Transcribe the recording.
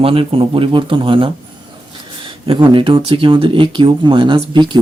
মানের কোনো পরিবর্তন হয় না। এখন এটা হচ্ছে কি আমাদের a cube minus b cube.